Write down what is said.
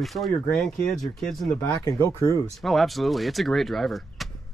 Throw your grandkids or kids in the back and go cruise. Oh, absolutely. It's a great driver.